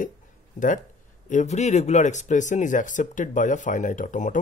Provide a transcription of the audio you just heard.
That every regular expression is accepted by a finite automata.